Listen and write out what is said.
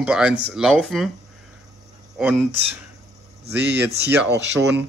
Pumpe 1 laufen und sehe jetzt hier auch schon,